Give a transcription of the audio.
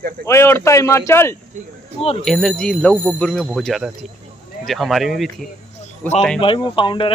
ओए उड़ता Himachal. Energy love Babbar में बहुत ज़्यादा थी, जो हमारे में भी थी उस टाइम। भाई वो फाउंडर।